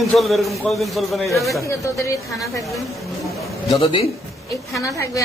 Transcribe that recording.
চলবে এরকম কতদিন চলবে না এই ব্যবসা? যবে থেকে তোদের এই থানা থাকবে, যতদিন এই থানা থাকবে।